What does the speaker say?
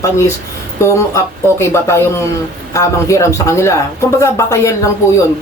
Japanese kung okay ba tayong manghiram sa kanila. Kumbaga, batayan lang po yun.